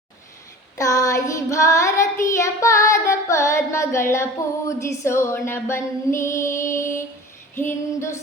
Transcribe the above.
ತಾಯಿ ಭಾರತೀಯ ಪಾದ ಪದ್ಮಗಳ ಪೂಜಿಸೋಣ ಬನ್ನಿ. ಹಿಂದೂ.